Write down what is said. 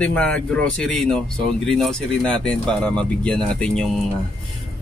Mga grocery, no? So grocery natin para mabigyan natin yung